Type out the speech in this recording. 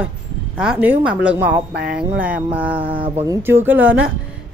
Đó, nếu mà lần một bạn làm vẫn chưa có lên á.